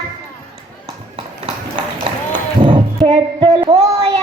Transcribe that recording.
ఎద్దులు.